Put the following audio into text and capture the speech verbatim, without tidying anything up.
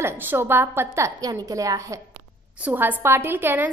शोभा पत्तार यांनी केले आहे. सुहास पाटील, केएनएन.